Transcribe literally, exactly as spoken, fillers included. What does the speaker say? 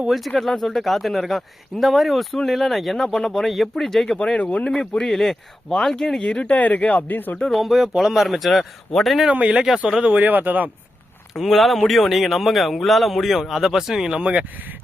ஒழிச்சு கட்டலாம்னு சொல்லிட்டு காத்துன்னு இருக்கான். இந்த மாதிரி ஒரு சூழ்நிலை நான் என்ன பண்ண போறேன், எப்படி ஜெயிக்க போறேன், எனக்கு ஒண்ணுமே புரியலையே, வாழ்க்கையே எனக்கு இருட்டா இருக்கு அப்படின்னு சொல்லிட்டு ரொம்பவே புலம்ப ஆரம்பிச்சாரு. உடனே நம்ம இலக்கியா சொல்றது ஒரே வார்த்தை தான், உங்களால முடியும், நீங்க நம்புங்க, உங்களால முடியும், அதை ஃபர்ஸ்ட் நீங்க நம்புங்க.